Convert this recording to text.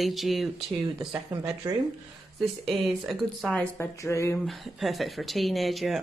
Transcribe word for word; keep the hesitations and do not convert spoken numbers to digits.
Leads you to the second bedroom. This is a good sized bedroom, perfect for a teenager.